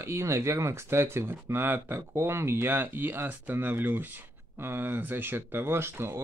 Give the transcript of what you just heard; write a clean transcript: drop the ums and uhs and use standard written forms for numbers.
И, наверное, кстати, вот на таком я и остановлюсь. За счет того, что